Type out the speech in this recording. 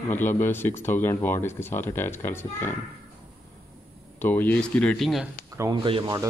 मतलब 6000 वाट इसके साथ अटैच कर सकते हैं। तो ये इसकी रेटिंग है क्राउन का ये मॉडल।